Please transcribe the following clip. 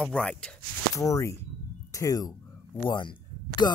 Alright, 3, 2, 1, go!